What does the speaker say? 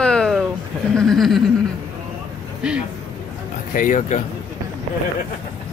Whoa. Okay, you go.